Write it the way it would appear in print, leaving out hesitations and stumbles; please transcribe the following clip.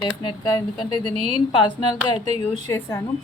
డెఫినెట్గా, ఎందుకంటే ఇది నేను పర్సనల్గా అయితే యూజ్ చేశాను.